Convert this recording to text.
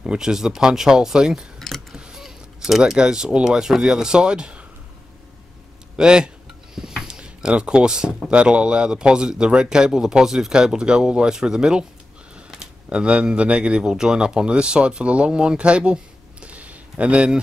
which is the punch hole thing. So that goes all the way through the other side there, and of course that'll allow the red cable, the positive cable, to go all the way through the middle, and then the negative will join up onto this side for the Longmon cable. And then